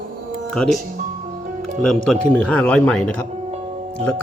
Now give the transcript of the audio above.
คราวนี้ เริ่มต้นที่1 500ใหม่นะครับ แล้ว